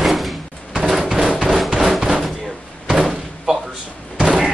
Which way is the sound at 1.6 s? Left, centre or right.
Centre.